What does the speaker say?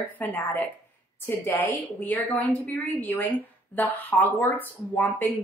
Fanatic. Today we are going to be reviewing the Hogwarts Whomping